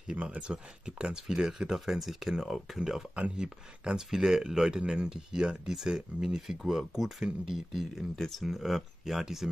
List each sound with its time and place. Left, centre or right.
0.1 s speech: right
0.4 s speech: right
3.2 s speech: right; by 4.8 s centre
4.8 s speech: right
6.4 s speech: centre
8.2 s speech: centre
8.5 s speech: centre